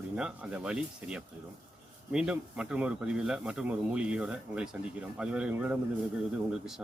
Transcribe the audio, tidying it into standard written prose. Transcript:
அப்படின்னா அந்த வலி சரியாக போயிடும். மீண்டும் மற்றும் ஒரு பதிவில் மற்றும் ஒரு மூலிகையோடு உங்களை சந்திக்கிறோம். அதுவரை உங்களிடமிருந்து விடைபெறுவது உங்கள் கிருஷ்ணா.